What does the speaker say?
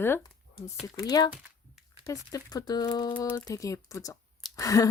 렌스고요. 패스트푸드 되게 예쁘죠?